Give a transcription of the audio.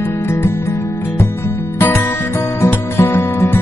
(no speech)